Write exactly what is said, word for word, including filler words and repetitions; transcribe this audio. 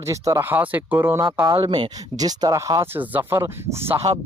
जिस तरह से कोरोना काल में जिस तरह से ज़फ़र साहब।